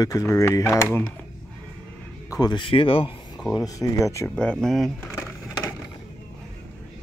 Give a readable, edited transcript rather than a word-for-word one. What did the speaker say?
Because we already have them. Cool to see though. Cool to see. You got your Batman.